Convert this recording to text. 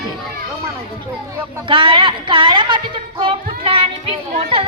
काळ्या काळ्या मातीतून कोंब फुटला आणि पीक मोठं.